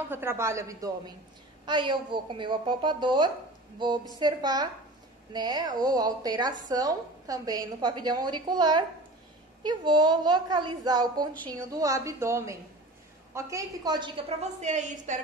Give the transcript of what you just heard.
Que eu trabalho abdômen. Aí eu vou com o meu apalpador, vou observar, né, ou alteração também no pavilhão auricular e vou localizar o pontinho do abdômen. Ok? Ficou a dica pra você aí, espero.